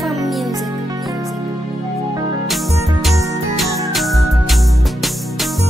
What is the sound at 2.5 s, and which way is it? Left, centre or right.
Music, centre.